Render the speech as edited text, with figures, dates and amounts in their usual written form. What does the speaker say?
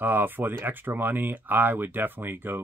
For the extra money, I would definitely go